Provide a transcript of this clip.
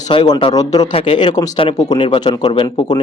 6 ঘন্টা রৌদ্র থাকে এরকম স্থানে পুকুর নির্বাচন করবেন। পুকুর।